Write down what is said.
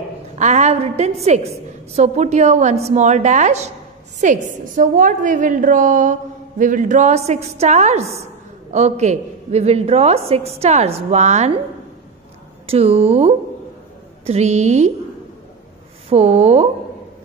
I have written 6. So put here one small dash, 6. So what we will draw? We will draw 6 stars. Okay, we will draw 6 stars. 1, 2, 3, 4,